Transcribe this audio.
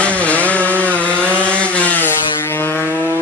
(no speech)